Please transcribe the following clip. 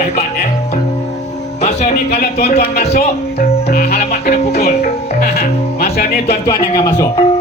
Hebat eh. Masa ni kalau tuan-tuan masuk, halamak kena pukul. Masa ni tuan-tuan jangan masuk.